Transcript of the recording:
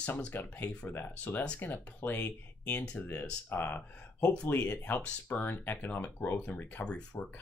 Someone's got to pay for that. So that's going to play into this. Hopefully it helps spurn economic growth and recovery for